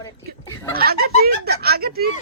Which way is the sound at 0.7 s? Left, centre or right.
Right.